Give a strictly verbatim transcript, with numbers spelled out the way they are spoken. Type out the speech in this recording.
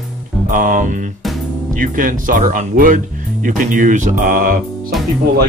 Um, you can solder on wood. You can use, uh, some people like